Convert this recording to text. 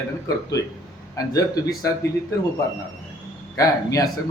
करतोय आणि जर तुम्ही साथ दिली तर उभारणार आहे. काय मी असं.